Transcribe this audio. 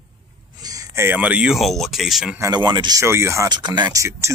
Hey, I'm at a U-Haul location and I wanted to show you how to connect your two